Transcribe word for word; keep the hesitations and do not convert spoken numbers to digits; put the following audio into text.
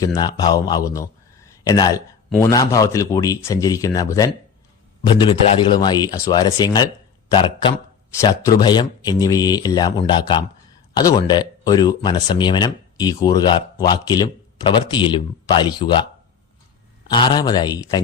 ഭാവം ആകുന്നു. എന്നാൽ മൂന്നാം ഭാവത്തിൽ കൂടി സഞ്ചരിക്കുന്ന ബുധൻ ബന്ധുമിത്രാദികളുമായി അസ്വാരസ്യങ്ങൾ, തർക്കം, ശത്രുഭയം എന്നിവയെ എല്ലാം ഉണ്ടാക്കാം. അതുകൊണ്ട് ഒരു മനസ്സംയമനം ഈ കൂറുകാർ വാക്കിലും പ്രവൃത്തിയിലും പാലിക്കുക. ആറാമതായി.